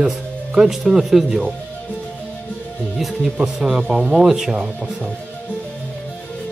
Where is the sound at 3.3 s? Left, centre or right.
Centre.